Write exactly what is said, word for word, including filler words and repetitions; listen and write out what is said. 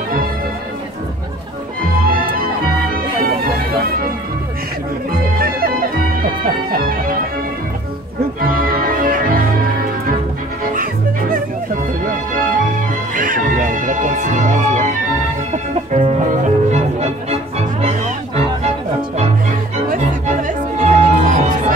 Ouais, c'est presque.